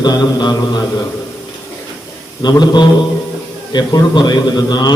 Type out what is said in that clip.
സംവിധാനം ഉണ്ടാകണമെന്ന് ആഗ്രഹം. നമ്മളിപ്പോ എപ്പോഴും പറയുന്നുണ്ട്.